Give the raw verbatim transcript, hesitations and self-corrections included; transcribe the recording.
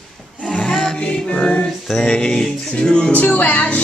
Happy birthday to To Ash.